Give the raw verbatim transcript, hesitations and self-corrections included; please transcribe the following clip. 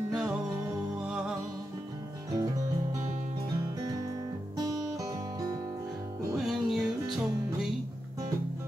No harm. When you told me.